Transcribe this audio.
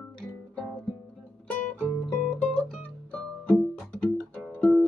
(no speech)